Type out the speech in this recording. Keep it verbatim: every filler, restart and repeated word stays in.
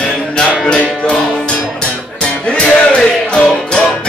Nablito, je-li to.